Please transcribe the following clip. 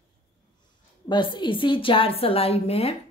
बस इसी 4 सिलाई में।